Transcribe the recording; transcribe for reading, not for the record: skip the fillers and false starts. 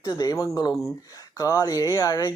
தெய்வங்களும் காளியை.